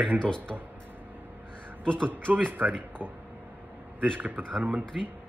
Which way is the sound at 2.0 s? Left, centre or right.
Right.